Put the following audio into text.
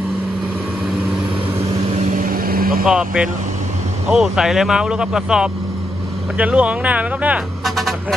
แล้วก็เป็น โอ้ใส่อะไรมาไม่รู้ครับกระสอบ มันจะล่วงข้างหน้าไหมครับเนี่ย